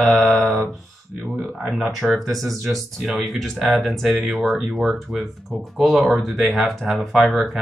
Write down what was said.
I'm not sure if this is just, you know, you could just add and say that you worked with Coca-Cola, or do they have to have a Fiverr account?